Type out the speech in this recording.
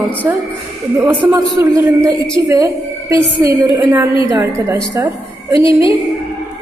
6. Basamak sorularında 2 ve 5 sayıları önemliydi arkadaşlar. Önemi.